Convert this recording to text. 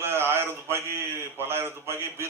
1000 துப்பாக்கி, பல்லாயிரம் துப்பாக்கி.